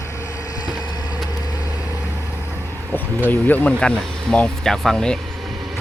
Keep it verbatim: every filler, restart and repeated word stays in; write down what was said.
โอ้เรืออยู่เยอะเหมือนกันนะมองจากฝั่งนี้